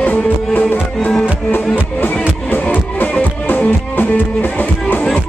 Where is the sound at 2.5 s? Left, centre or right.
Left.